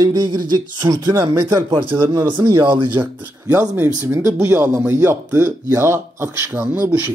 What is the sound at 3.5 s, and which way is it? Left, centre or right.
Speech, right.